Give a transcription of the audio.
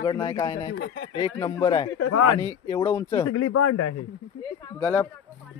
दगड नाही, काय नाही, एक नंबर आहे आणि एवढं उंच. सगळी बांड आहे. गळ्या.